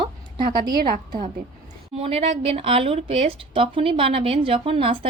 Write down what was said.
ঢাকা দিয়ে রাখতে হবে। মনে রাখবেন, আলুর পেস্ট তখনই বানাবেন যখন নাস্তার।